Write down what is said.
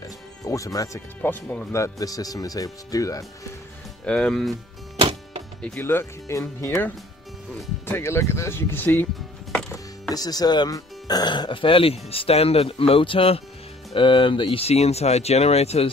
as automatic as possible, and that this system is able to do that. If you look in here, take a look at this, you can see this is a fairly standard motor that you see inside generators.